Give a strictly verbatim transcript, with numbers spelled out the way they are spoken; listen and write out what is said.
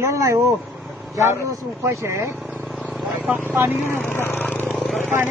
नाही हो, चार दिवस उपाशी आहे. पा- पाणी घेऊन येतो. पाणी.